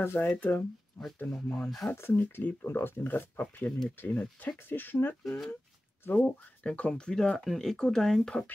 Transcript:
Seite habe ich dann nochmal ein Herz geklebt und aus den Restpapieren hier kleine Text geschnitten. So, dann kommt wieder ein Eco-Dyeing-Papier.